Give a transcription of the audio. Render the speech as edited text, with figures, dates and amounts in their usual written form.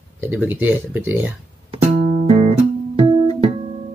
Jadi begitu ya, seperti ini ya.